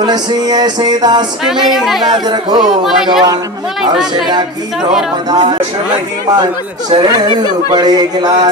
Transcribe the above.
तुलसी ऐसे दास की मेरी लाज रखो भगवान। कौशल्या की द्रौपदा महिमा शरण पड़े।